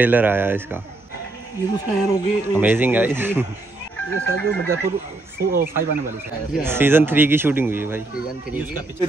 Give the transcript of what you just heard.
Trailer आया है इसका। ये तो उसका यार हो गई। Amazing guys. ये शायद जो मिर्जापुर 5 आने वाली है। सीजन 3 की शूटिंग हुई है भाई। सीजन 3 की।